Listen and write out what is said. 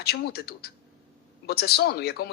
А чому ти тут? Бо це сон, у якому.